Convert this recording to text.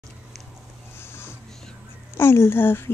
I love you.